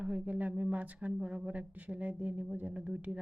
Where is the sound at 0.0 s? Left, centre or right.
Right.